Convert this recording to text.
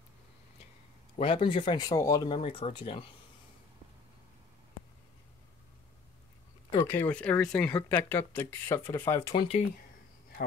What happens if I install all the memory cards again? Okay, with everything hooked back up except for the 520, how